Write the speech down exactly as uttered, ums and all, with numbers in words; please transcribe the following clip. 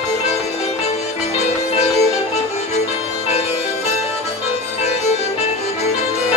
(no speech)